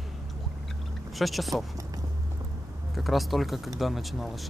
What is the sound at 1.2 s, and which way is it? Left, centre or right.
Speech, centre.